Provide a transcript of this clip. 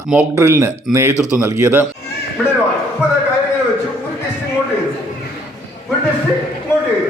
Mock ഡ്രില്ലിന് നേതൃത്വം നൽകിയത്. ഇവിടെ ഒരു ഇപ്പൊ ദാ കൈ ഇങ്ങനെ വെച്ചു, ഒരു ടെസ്റ്റ് ഇങ്ങോട്ട് ചെയ്തു, ഒരു ടെസ്റ്റ് ഇങ്ങോട്ട് ചെയ്തു.